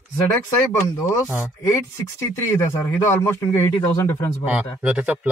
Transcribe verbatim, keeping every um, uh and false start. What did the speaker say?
Z X I ಬಂದು eight sixty three ಇದೆ sir. ಇದು ಆಲ್ಮೋಸ್ಟ್ ನಿಮ್ಗೆ eighty thousand difference ಬರುತ್ತೆ. Z X.